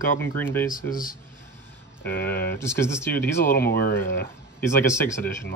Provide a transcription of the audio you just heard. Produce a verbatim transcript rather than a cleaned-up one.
Goblin Green bases. Uh, just because this dude, he's a little more, uh, he's like a sixth edition.